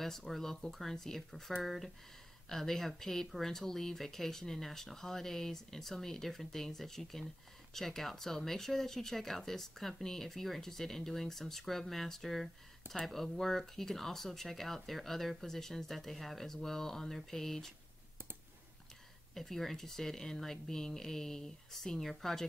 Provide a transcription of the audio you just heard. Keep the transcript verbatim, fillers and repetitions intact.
S or local currency if preferred. Uh, they have paid parental leave, vacation, and national holidays, and so many different things that you can check out. So make sure that you check out this company if you are interested in doing some Scrum Master type of work. You can also check out their other positions that they have as well on their page if you are interested in like being a senior project.